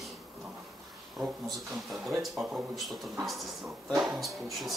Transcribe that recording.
Там, рок-музыканты, а давайте попробуем что-то вместе сделать. Так у нас получился.